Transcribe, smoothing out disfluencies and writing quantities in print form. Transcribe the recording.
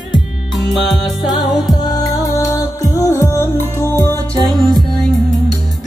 Mà sao ta cứ hơn thua tranh giành.